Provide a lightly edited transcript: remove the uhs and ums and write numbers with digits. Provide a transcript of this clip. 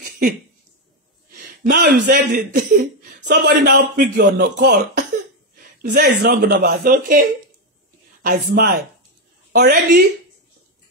Now you said it. Somebody now pick your call. You said it's wrong number. I said, okay. I smile. Already,